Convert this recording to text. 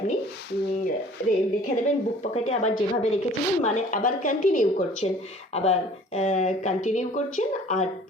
আপনি রেখে দেবেন বুক পকেটে, আবার যেভাবে রেখেছিলেন, মানে আবার কন্টিনিউ করছেন, আবার কন্টিনিউ করছেন। আর।